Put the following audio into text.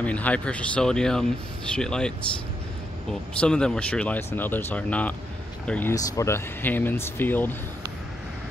High pressure sodium street lights. Well, some of them were street lights and others are not. They're used for the Hammons Field.